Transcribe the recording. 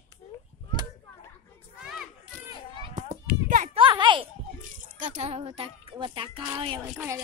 Который вот такая вот.